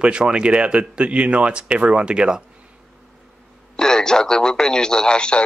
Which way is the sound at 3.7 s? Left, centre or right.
Centre.